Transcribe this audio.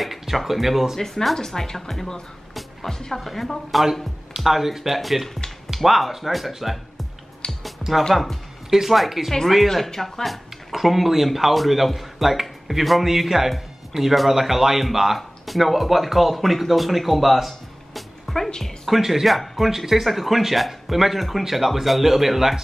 Chocolate nibbles. They smell just like chocolate nibbles. What's the chocolate nibble? As expected. Wow, that's nice actually. Now fam, it's like, it's really like chocolate. Crumbly and powdery though. Like if you're from the UK and you've ever had like a Lion bar, you know what they call those honeycomb bars? Crunchies. Crunchies, yeah. Crunchy. It tastes like a Crunchie, but imagine a Crunchie that was a little bit less.